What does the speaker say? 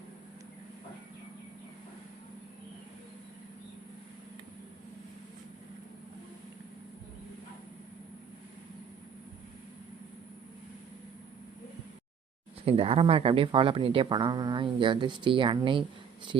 So இந்த ஆரோ mark அப்படியே follow பண்ணிகிட்டே போனோம்னா இங்கே வந்து ஸ்ரீ அன்னை ஸ்ரீ.